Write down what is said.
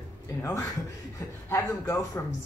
You know, have them go from